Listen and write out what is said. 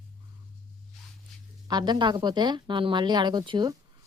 అర్థం కాకపోతే నన్ను మళ్ళీ అడగొచ్చు.